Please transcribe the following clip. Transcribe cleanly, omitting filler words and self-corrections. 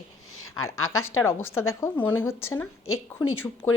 আর আকাশটার অবস্থা দেখো, মনে হচ্ছে না এক্ষুনি ঝুপ করে।